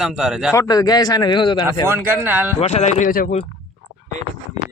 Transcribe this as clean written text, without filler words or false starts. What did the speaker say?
તમ તારે જા. ખોટો ગેસ આને વેહો તો નથી. ફોન કર ને હાલ. વરસાદ આવી રહ્યો છે ફૂલ.